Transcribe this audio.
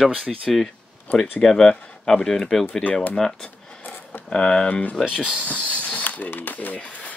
Obviously, to put it together, I'll be doing a build video on that. Let's just see if